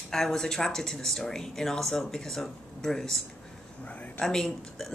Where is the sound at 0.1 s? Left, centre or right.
Centre.